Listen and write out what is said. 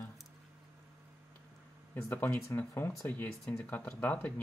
Из дополнительных функций есть индикатор даты, дня.